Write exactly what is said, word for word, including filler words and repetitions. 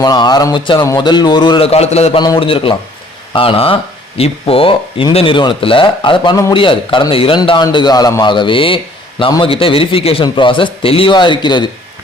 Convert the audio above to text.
ஆரம்பித்து அந்த முதல் ஒரு வருட காலத்தில் அதை பண்ண முடிஞ்சிருக்கலாம். ஆனால் இப்போது இந்த நிறுவனத்தில் அதை பண்ண முடியாது. கடந்த இரண்டு ஆண்டு காலமாகவே நம்மக்கிட்ட வெரிஃபிகேஷன் ப்ராசஸ் தெளிவாக இருக்கிறது.